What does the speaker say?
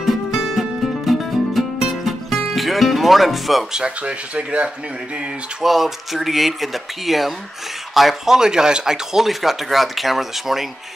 Good morning, folks. Actually, I should say good afternoon. It is 12:38 in the PM. I apologize. I totally forgot to grab the camera this morning.